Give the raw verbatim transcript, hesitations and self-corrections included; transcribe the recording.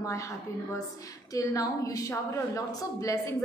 My Happy Universe. Till now, you shower lots of blessings.